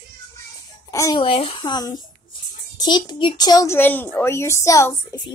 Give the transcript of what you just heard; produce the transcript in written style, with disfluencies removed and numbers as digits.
Anyway, keep your children or yourself if you